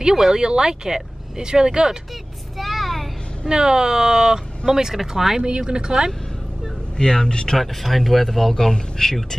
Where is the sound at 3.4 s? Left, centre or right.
Right.